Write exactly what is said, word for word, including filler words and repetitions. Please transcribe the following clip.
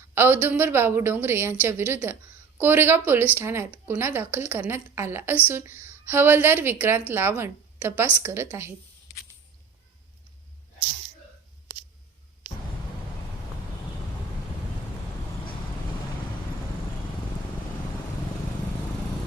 औदुंबर बाबू डोंगरे यांच्या विरुद्ध कोरेगाव पोलीस ठाण्यात गुन्हा दाखल करण्यात आला असून हवालदार विक्रांत लावण तपास करत आहेत.